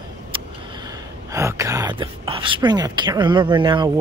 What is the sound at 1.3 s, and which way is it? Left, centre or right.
Speech, centre.